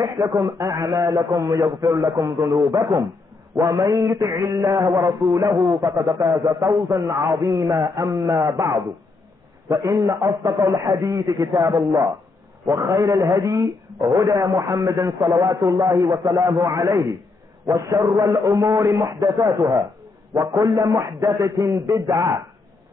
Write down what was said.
لكم أعمالكم ويغفر لكم ذنوبكم، ومن يطع الله ورسوله فقد فاز فوزا عظيما. أما بعد، فإن أصدق الحديث كتاب الله، وخير الهدي هدى محمد صلوات الله وسلامه عليه، وشر الأمور محدثاتها، وكل محدثة بدعة.